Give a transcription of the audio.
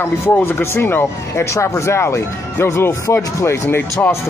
Before it was a casino at Trapper's Alley, there was a little fudge place, and they tossed the